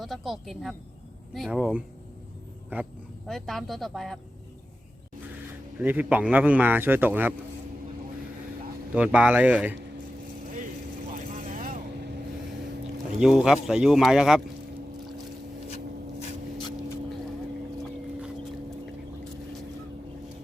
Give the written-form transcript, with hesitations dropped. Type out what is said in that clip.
ตัวตะโกกกินครับ นี่ ครับผม ครับ ไปตามตัวต่อไปครับ อันนี้พี่ป๋องก็เพิ่งมาช่วยตกนะครับ โดนปลาอะไรเอ่ยสายยูครับสายยูมาแล้วครับ